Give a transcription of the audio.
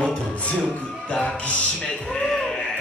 もっと強く抱きしめて。